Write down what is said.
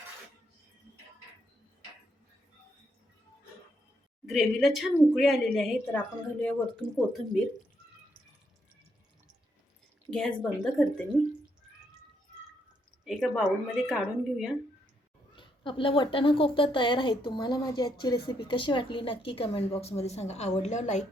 ग्रेव्हीला छान उकळी आलेली आहे, तर आपण घालूया वरतून कोथिंबीर. गॅस बंद करते मी. एका बाउलमध्ये काढून घेऊया. आपला वाटाणा कोफ्ता तयार आहे. तुम्हाला माझी आजची रेसिपी कशी वाटली नक्की कमेंट बॉक्समध्ये सांगा. आवडल्यावर लाईक.